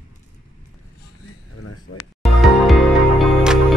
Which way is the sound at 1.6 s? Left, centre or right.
Left.